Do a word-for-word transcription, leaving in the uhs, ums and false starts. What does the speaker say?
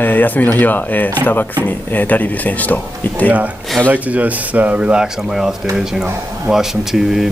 えー休みの日は、えースターバックスに、えーダリル選手と行っている。 Yeah, I like to just uh, relax on my off days, you know, watch some T V.